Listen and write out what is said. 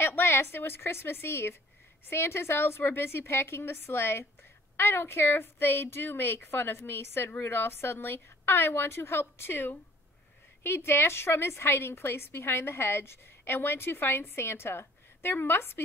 At last it was Christmas Eve. Santa's elves were busy packing the sleigh. "I don't care if they do make fun of me," said Rudolph suddenly. "I want to help too." He dashed from his hiding place behind the hedge and went to find Santa. There must be